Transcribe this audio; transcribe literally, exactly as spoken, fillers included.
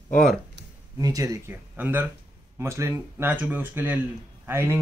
और नीचे देखिए, अंदर मसलिन ना चुभे उसके लिए लाइनिंग।